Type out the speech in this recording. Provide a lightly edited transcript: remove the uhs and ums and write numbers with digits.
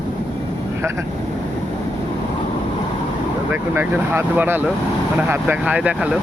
দেখুন একজন হাত বাড়ালো, মানে হাই দেখালো।